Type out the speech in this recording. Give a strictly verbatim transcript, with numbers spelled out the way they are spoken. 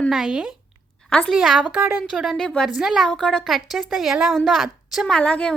ఉన్నాయి. అసలు ఈ అవకాడోని చూడండి, original avocado cut చేస్తే ఎలా ఉందో అచ్చం అలాగే.